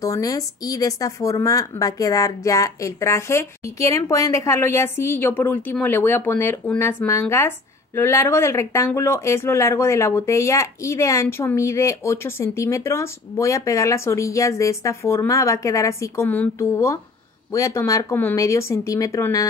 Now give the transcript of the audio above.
Y de esta forma va a quedar ya el traje. Si quieren pueden dejarlo ya así. Yo por último le voy a poner unas mangas. Lo largo del rectángulo es lo largo de la botella y de ancho mide 8 centímetros. Voy a pegar las orillas de esta forma, va a quedar así como un tubo. Voy a tomar como medio centímetro nada.